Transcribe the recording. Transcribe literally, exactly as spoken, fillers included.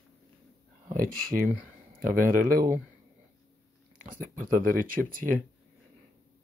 Aici avem releul. Asta e partea de recepție.